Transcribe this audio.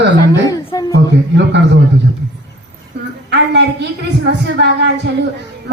వెళ్ళండి. ఓకే, ఈలోపు కడతావు చెప్పండి. అందరికీ క్రిస్మస్ శుభాకాంక్షలు.